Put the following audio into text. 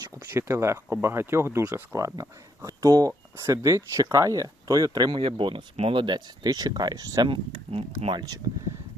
Вчити легко, багатьох дуже складно. Хто сидить, чекає, той отримує бонус. Молодець, ти чекаєш, це мальчик.